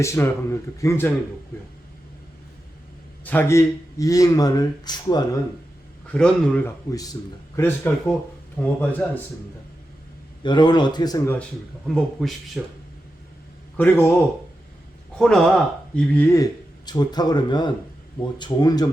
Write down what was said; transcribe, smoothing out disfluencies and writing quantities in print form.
배신할 확률도 굉장히 높고요. 자기 이익만을 추구하는 그런 눈을 갖고 있습니다. 그래서 결코 동업하지 않습니다. 여러분은 어떻게 생각하십니까? 한번 보십시오. 그리고 코나 입이 좋다 그러면 뭐 좋은 점.